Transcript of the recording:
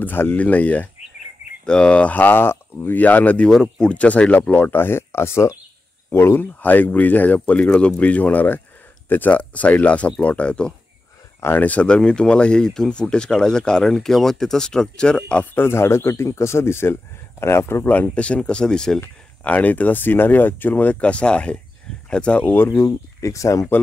झालेली नाही आहे. तर हा या नदीवर पुढच्या साईडला प्लॉट आहे. असं वळून हा एक ब्रिज आहे, ह्याच्या पलीकडे जो ब्रिज होणार आहे त्याच्या साईडला असा प्लॉट आहे तो. आणि सदर मी तुम्हाला हे इथून फुटेज काढायचं कारण की बाबा त्याचं स्ट्रक्चर आफ्टर झाडं कटिंग कसं दिसेल आणि आफ्टर प्लांटेशन कसं दिसेल आणि त्याचा सिनारिओ ॲक्च्युअलमध्ये कसा आहे ह्याचा ओव्हरव्ह्यू एक सॅम्पल.